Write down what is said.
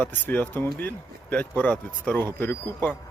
Свій автомобіль, 5 порад від старого перекупа.